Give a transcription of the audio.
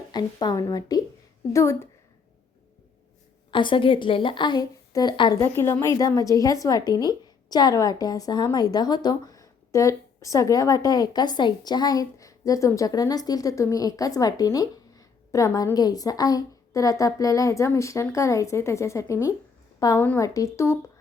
आणि पाऊण वाटी दूध असं घेतलेलं आहे. तर अर्धा किलो मैदा म्हणजे ह्याच वाटीने 4 वाट्या असा हा मैदा होतो. तर सगळ्या वाट्या एकाच साईजच्या आहेत. जर तुमच्याकडे नसतील तर तुम्ही एकाच वाटीने प्रमाण घ्यायचं आहे. तर आता आपल्याला ह्याचं मिश्रण करायचं आहे. त्याच्यासाठी मी पाऊण वाटी तूप.